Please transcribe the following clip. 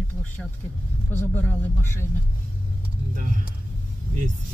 Площадки позабирали машини. Да. Есть.